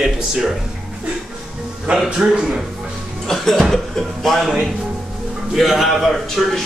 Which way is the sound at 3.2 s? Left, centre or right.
Centre.